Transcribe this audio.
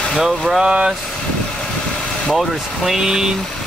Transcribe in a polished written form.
No rust. Motor's clean.